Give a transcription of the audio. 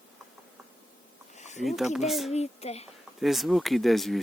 Віта Звук іде звідти. Та й звук іде звідти.